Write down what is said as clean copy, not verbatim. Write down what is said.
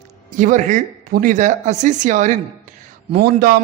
இவர்கள் புனித அசிசியாரின் மூன்றாம்